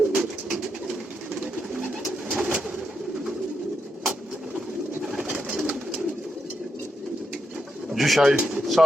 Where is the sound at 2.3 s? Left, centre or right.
Right.